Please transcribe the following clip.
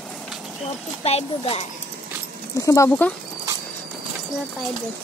वहाँ पे पाइप डूबा है। देखिए बाबू का। पाइप।